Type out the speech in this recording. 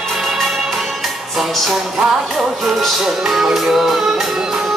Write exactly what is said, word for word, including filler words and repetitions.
再想他又有什么用？